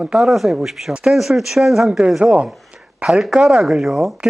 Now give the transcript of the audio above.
따라서 해보십시오. 스탠스를 취한 상태에서 발가락을요,